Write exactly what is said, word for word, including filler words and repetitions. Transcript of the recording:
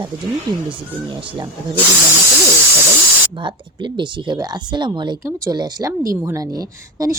তাদের জন্য ডিম রেসিপি নিয়ে আসলাম। এভাবে ডিম রান্না করলে সবাই ভাত এক প্লেট বেশি খাবে। আসসালামু আলাইকুম, চলে আসলাম ডিম ভুনা নিয়ে। জানি।